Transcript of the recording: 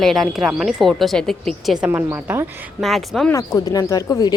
వేయడానికి రమ్మని ఫొటోస్ అయితే క్లిక్ చేసామన్నమాట. మ్యాక్సిమం నాకు కుదిరినంత వరకు వీడియో.